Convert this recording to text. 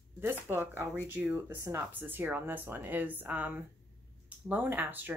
This book, I'll read you the synopsis here on this one, is Lone